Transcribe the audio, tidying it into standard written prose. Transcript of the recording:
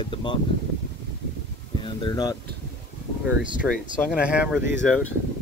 Them up, and they're not very straight. So I'm going to hammer these out.